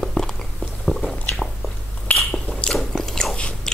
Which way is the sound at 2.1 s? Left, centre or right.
Left.